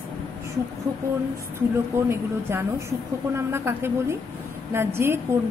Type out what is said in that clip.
সূক্ষ্মকোণ, স্থূলকোণ এগুলো জানো। সূক্ষ্মকোণ আমরা কাকে বলি না, যে কোণ।